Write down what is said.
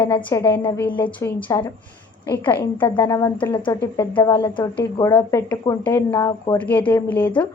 చెడైనా వీళ్ళే చూయించారు. ఇక ఇంత ధనవంతులతోటి పెద్దవాళ్ళతోటి గొడవ పెట్టుకుంటే నాకు ఒరిగేదేమీ లేదు.